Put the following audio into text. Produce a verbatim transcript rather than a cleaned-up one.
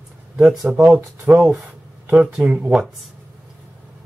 That's about twelve thirteen watts.